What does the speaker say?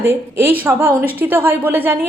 এই সভা অনুষ্ঠিত হয় বলে জানিয়ে।